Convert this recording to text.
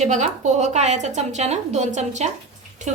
हे बघा, पोह काळ्याचा चमच्यानं 2 चमचा.